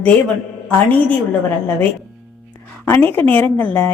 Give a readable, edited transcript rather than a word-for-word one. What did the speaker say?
தேவன் அநீதி உள்ளவர் அல்லவே. அநேக நேரங்களில்.